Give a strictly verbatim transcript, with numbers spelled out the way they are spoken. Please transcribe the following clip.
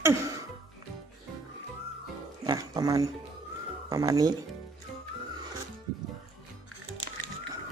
อ่ะประมาณ ประมาณนี้